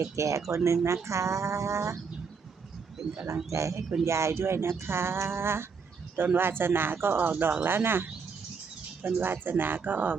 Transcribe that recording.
แก่ๆคนหนึ่งนะคะ เป็นกำลังใจให้คุณยายด้วยนะคะ ต้นวาสนาก็ออกดอกแล้วนะ ต้นวาสนาก็ออก